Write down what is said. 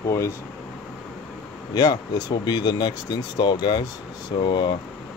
Boys. Yeah, this will be the next install, guys. So.